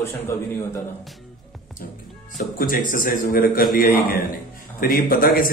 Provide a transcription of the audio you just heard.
Portion कभी नहीं होता था। सब कुछ एक्सरसाइज वगैरह कर लिया, ये गया नहीं। फिर ये पता कैसे?